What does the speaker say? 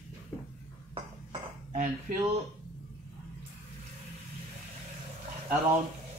And fill around.